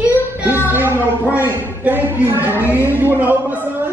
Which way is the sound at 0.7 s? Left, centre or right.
Right.